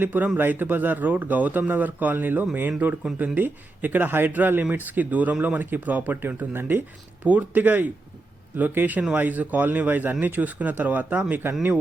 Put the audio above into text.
పురం Rythu Bazar road, Gautam Nagar కాలనీలో main రోడ్కు ఉంటుంది. ఇక్కడ హైడ్రా లిమిట్స్కి దూరంలో మనకి ప్రాపర్టీ ఉంటుందండి. పూర్తిగా location wise, colony wise అన్నీ చూసుకున్న తర్వాత మీకు అన్ని.